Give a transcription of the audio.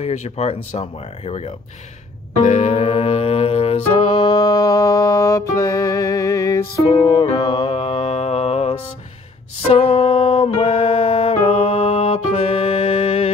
Here's your part in Somewhere. Here we go. There's a place for us, somewhere a place.